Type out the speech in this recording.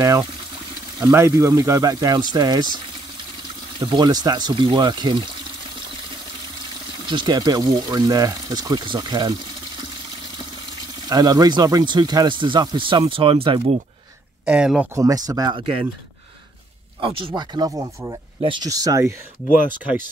Now, and maybe when we go back downstairs, the boilerstats will be working. Just get a bit of water in there as quick as I can. And the reason I bring two canisters up is sometimes they will airlock or mess about again. I'll just whack another one for it. Let's just say, worst case